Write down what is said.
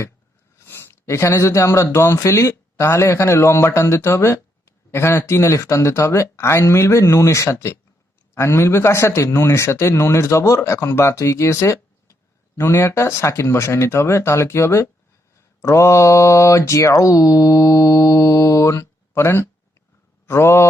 এখানে যদি আমরা দম ফেলি তাহলে এখানে লম্বা টান দিতে হবে, এখানে 3 আলিফ টান দিতে হবে। আইন মিলবে নুনের সাথে, আইন মিলবে কার সাথে? নুনের সাথে। নুনের জবর এখন বাদ হয়ে গিয়েছে, নুনে একটা সাকিন বসায় নিতে হবে। তাহলে কি হবে? রাজিউন। পড়েন।